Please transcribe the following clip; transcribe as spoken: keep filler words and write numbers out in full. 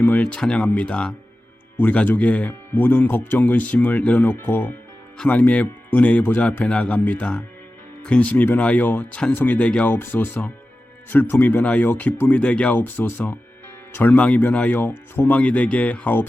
을 찬양합니다. 우리 가족의 모든 걱정 근심을 내려놓고 하나님의 은혜의 보좌 앞에 나아갑니다. 근심이 변하여 찬송이 되게 하옵소서. 슬픔이 변하여 기쁨이 되게 하옵소서. 절망이 변하여 소망이 되게 하옵소서.